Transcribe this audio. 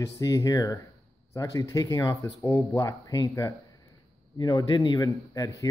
You see here, it's actually taking off this old black paint that, you know, it didn't even adhere.